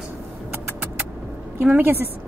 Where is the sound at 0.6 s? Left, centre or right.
Right.